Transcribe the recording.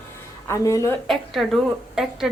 আমি হলো একটা।